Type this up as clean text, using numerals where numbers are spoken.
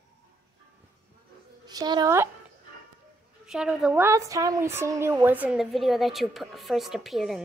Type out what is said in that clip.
Shadow, the last time we seen you was in the video that you first appeared in.